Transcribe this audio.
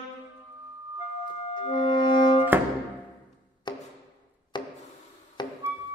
(no speech)